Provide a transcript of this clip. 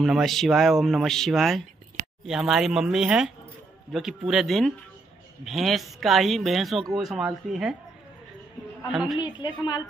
नमः शिवाय, ओम नमः शिवाय। ये हमारी मम्मी है जो कि पूरे दिन भैंसों को संभालती हैं। मम्मी इसलिए संभालती।